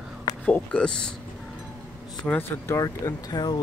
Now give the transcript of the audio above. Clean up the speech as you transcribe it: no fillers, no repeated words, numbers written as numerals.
Focus. So that's a Dark Intel.